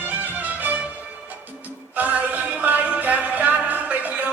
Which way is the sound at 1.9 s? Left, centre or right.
Right.